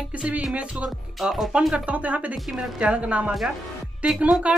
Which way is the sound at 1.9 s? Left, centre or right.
Right.